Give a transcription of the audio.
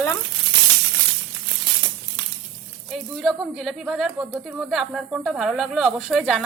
এই দুই রকম জিলাপি ভাজার পদ্ধতির মধ্যে আপনার কোনটা ভালো লাগলো অবশ্যই জানাবেন।